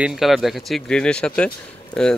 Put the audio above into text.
Green colour দেখাচ্ছি, গ্রিনের সাথে।